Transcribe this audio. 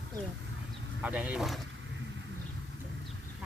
ขาวแดงนี่บ่